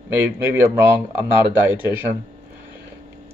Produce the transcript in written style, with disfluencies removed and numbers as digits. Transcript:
Maybe I'm wrong. I'm not a dietitian.